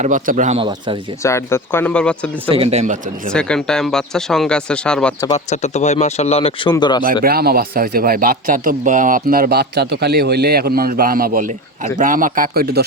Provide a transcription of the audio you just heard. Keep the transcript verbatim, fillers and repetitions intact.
আর বাচ্চা ব্রাহ্মা বাচ্চা হয়েছে। চার দাঁত। কয় নাম্বার বাচ্চা দিচ্ছে? সেকেন্ড টাইম বাচ্চা দিছে ভাই। সেকেন্ড টাইম বাচ্চা, সঙ্গে আছে ষাঁড় বাচ্চা। বাচ্চাটা তো ভাই মাশাআল্লাহ অনেক সুন্দর আছে। ভাই ব্রাহ্মা বাচ্চা হয়েছে ভাই। বাচ্চা তো বা- আপনার বাচ্চা তো খালি হইলে এখন মানুষ ব্রাহ্মা বলে, আর ব্রাহ্মা কাক একটু।